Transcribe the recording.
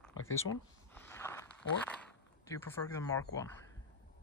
Like this one? Or do you prefer the Mark 1?